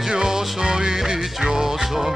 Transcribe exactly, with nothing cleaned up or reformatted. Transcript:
Yo soy dichoso.